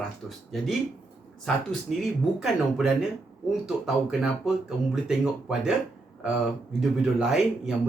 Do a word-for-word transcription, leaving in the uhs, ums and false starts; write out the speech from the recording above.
Jadi satu sendiri bukan nombor perdana. Untuk tahu kenapa, kamu boleh tengok kepada uh, video-video lain yang.